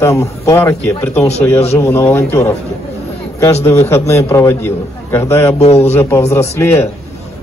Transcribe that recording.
Этом парке, при том, что я живу на Волонтеровке, каждые выходные проводил. Когда я был уже повзрослее,